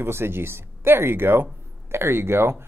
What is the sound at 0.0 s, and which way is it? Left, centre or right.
Speech, right.